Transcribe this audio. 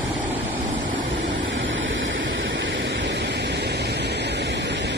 (no speech)